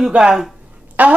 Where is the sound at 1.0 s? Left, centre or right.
Right.